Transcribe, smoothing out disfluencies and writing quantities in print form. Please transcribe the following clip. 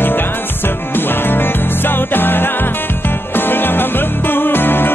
Kita semua saudara, mengapa membunuh?